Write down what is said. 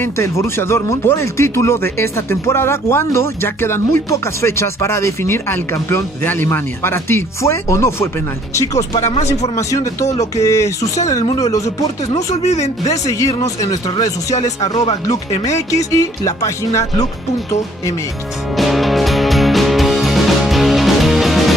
El Borussia Dortmund por el título de esta temporada, cuando ya quedan muy pocas fechas para definir al campeón de Alemania. Para ti, ¿fue o no fue penal? Chicos, para más información de todo lo que sucede en el mundo de los deportes, no se olviden de seguirnos en nuestras redes sociales, @gluckmx y la página gluck.mx.